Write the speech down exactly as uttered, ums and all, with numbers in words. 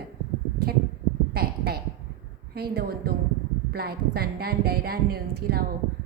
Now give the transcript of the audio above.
แค่แตะแตะ ให้โดนตรงปลายพู่กันด้านใดด้านหนึ่งที่เรา